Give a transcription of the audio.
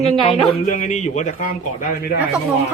ยังไงเนาะ กังวลเรื่องไอ้นี่อยู่ว่าจะข้ามเกาะได้ไม่ได้ แล้วตกลง เมื่อวาน